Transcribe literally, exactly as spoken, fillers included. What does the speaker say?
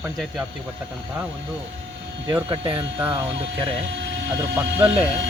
ಪಂಚಾಯತ್ ವ್ಯಾಪ್ತಿಗೆ ಬರ್ತಕ್ಕಂತಹ ಒಂದು ದೇವ್ರಕಟ್ಟೆ ಅಂತ ಒಂದು ಕೆರೆ, ಅದ್ರ ಪಕ್ಕದಲ್ಲೇ.